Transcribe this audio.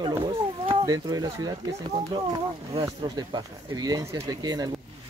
Dentro de la ciudad que se encontró rastros de paja, evidencias de que en algún